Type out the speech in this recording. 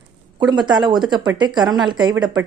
குடும்பத்தால் ஒதுக்கப்பட்டு கணவனால் கைவிடப்பட்டு.